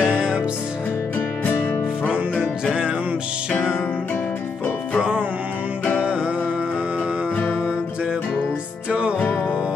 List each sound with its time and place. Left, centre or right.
0.0 s music: right
2.6 s music: right
6.0 s music: right